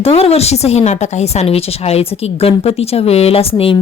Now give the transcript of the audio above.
दरवर्षीचं हे नाटक आहे सानवीच्या शाळेचं की गणपतीच्या वेळेलाच.